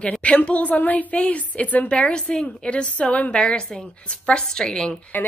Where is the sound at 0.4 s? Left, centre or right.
Left.